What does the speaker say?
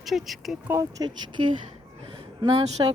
Качечки, качечки. Наша.